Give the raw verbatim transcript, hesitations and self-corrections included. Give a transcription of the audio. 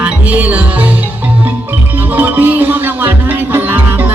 านที่เลย ขอบคุณพี่มอบรางวัลให้สอนราม.